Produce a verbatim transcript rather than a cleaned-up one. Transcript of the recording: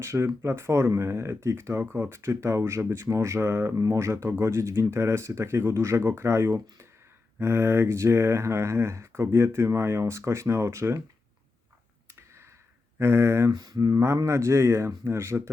Platformy TikTok odczytał, że być może może to godzić w interesy takiego dużego kraju, gdzie kobiety mają skośne oczy. Mam nadzieję, że te